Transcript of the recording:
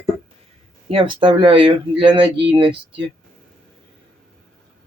Я вставляю для надійності.